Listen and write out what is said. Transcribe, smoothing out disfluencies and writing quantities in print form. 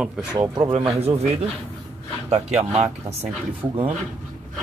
Pronto, pessoal, o problema resolvido. Tá aqui a máquina centrifugando.